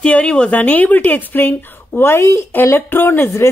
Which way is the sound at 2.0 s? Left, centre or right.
Left.